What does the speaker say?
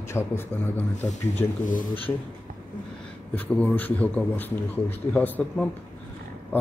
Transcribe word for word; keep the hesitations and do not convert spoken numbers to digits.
Չափով բնական է դա բյուջեն կորոշի եւ կորոշվի հոգաբարձուների խորհրդի հաստատմամբ։